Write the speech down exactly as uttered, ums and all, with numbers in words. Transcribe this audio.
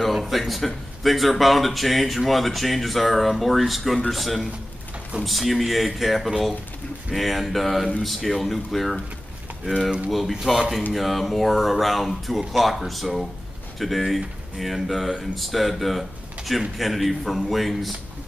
Know, things things are bound to change, and one of the changes are uh, Maurice Gunderson from C M E A Capital and uh, NuScale Nuclear. Uh, we'll be talking uh, more around two o'clock or so today, and uh, instead uh, Jim Kennedy from Wings.